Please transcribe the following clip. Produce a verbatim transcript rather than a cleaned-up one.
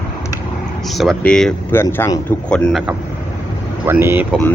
สวัสดีเพื่อนช่างทุกคนนะครับ วันนี้ผม